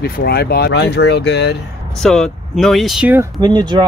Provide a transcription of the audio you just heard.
Before I bought, runs real good. So no issue when you drive.